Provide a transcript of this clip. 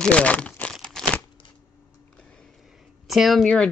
Good. Tim, you're a